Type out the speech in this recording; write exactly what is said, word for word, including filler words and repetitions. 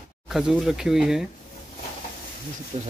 खजूर रखी हुई है।